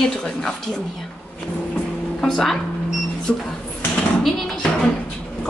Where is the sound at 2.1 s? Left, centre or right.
Centre.